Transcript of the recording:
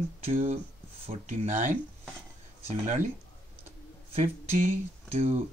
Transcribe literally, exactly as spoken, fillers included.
To forty nine, similarly fifty to.